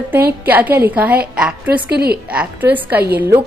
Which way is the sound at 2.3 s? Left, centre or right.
Centre.